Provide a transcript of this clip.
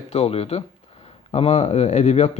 Oluyordu. Ama edebiyat